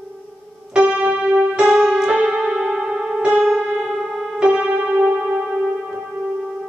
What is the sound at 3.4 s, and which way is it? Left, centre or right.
Piano, centre.